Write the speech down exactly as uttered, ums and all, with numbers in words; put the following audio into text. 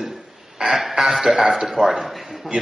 After after party. You